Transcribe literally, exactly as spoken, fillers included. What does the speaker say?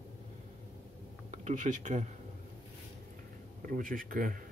Крышечка, ручечка.